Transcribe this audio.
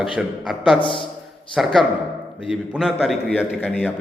आरक्षण आत्ताच सरकारनं, म्हणजे मी पुन्हा तारीख या ठिकाणी.